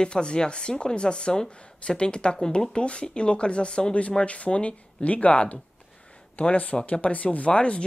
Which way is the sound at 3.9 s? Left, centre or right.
Left.